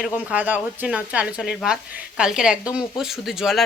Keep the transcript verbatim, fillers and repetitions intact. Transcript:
এরকম খাওয়া দাওয়া হচ্ছে না হচ্ছে আলু চালের ভাত। কালকের একদম উপোস, শুধু জল আর।